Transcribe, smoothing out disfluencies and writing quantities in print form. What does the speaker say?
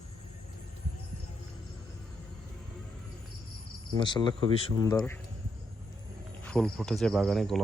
মাশাআল্লাহ, খুবই সুন্দর ফুল ফুটেছে বাগানে, গোলাপ।